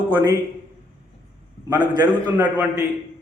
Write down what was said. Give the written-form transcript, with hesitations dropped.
కొని మనకు జరుగుతున్నటువంటి.